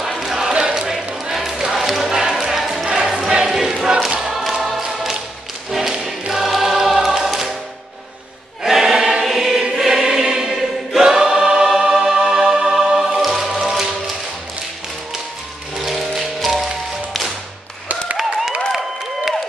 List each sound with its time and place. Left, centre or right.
0.2 s a sound: centre
1.3 s a sound: centre
2.5 s music: centre
3.5 s a sound: centre
4.2 s choir: centre
5.7 s choir: centre
8.6 s choir: centre
8.9 s choir: right
9.2 s choir: centre
11.8 s music: centre
15.8 s music: centre
18.7 s a sound: centre